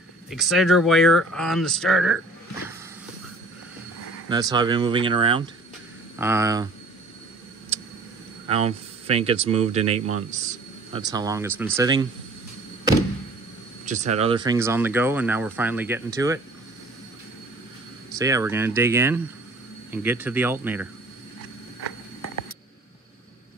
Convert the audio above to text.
Exciter wire on the starter. That's how I've been moving it around. I don't think it's moved in 8 months. That's how long it's been sitting. Just had other things on the go, and now we're finally getting to it. So yeah, we're gonna dig in and get to the alternator.